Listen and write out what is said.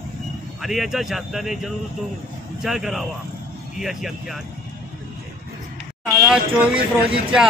आणि याचा शासनाने जरूर तो विचार करावा, ही अशी आमची आज 2024 रोजीच्या.